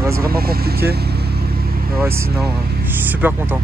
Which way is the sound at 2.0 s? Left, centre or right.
Centre.